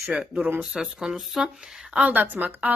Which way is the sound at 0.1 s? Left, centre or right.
Right.